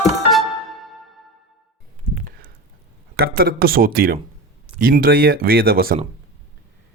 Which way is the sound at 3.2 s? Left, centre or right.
Right.